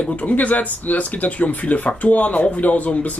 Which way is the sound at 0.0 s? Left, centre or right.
Left.